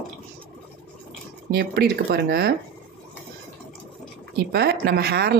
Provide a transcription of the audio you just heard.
எப்படி இருக்குது பாருங்கள். இப்போ நம்ம ஹேரில்.